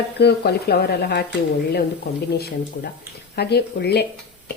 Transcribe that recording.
Cauliflower ಎಲ್ಲ ಹಾಕಿ ಒಳ್ಳೆ ಒಂದು ಕಾಂಬಿನೇಷನ್ ಕೂಡ, ಹಾಗೆ ಒಳ್ಳೆ.